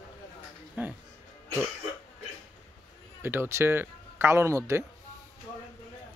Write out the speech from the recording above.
হ্যাঁ, তো এটা হচ্ছে কালোর মধ্যে।